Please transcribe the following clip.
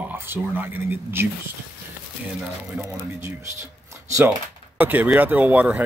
Off, so we're not going to get juiced, and we don't want to be juiced. So, okay, we got the old water.